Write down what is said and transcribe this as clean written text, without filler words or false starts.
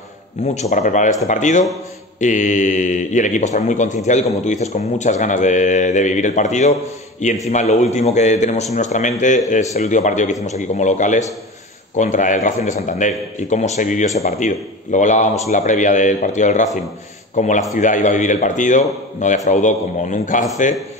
Mucho para preparar este partido y el equipo está muy concienciado y, como tú dices, con muchas ganas de vivir el partido. Y encima lo último que tenemos en nuestra mente es el último partido que hicimos aquí como locales contra el Racing de Santander y cómo se vivió ese partido. Lo hablábamos en la previa del partido del Racing, cómo la ciudad iba a vivir el partido, no defraudó como nunca hace.